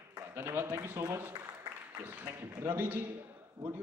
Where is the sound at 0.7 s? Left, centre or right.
Right.